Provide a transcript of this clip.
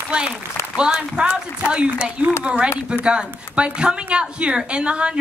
Flames. Well, I'm proud to tell you that you have already begun by coming out here in the